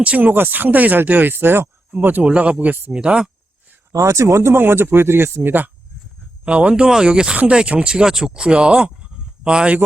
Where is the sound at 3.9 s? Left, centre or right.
Right.